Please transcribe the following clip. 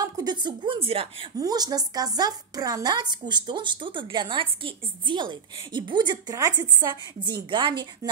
Мамку Дацугундера можно, сказав про Надьку, что он что-то для Надьки сделает и будет тратиться деньгами на